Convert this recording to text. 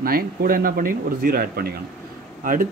9 கூட என்ன பண்ணிக்கணும், ஒரு 0 ஆட் பண்ணிக்கணும். அடுத்து.